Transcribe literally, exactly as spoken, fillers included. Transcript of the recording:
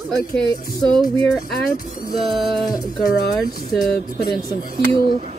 Okay, so we're at the garage to put in some fuel.